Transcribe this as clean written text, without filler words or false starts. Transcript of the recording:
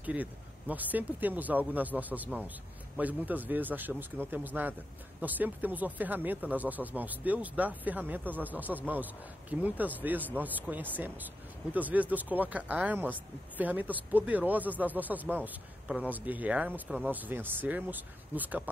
Querida, nós sempre temos algo nas nossas mãos, mas muitas vezes achamos que não temos nada. Nós sempre temos uma ferramenta nas nossas mãos. Deus dá ferramentas nas nossas mãos, que muitas vezes nós desconhecemos. Muitas vezes Deus coloca armas, ferramentas poderosas nas nossas mãos, para nós guerrearmos, para nós vencermos, nos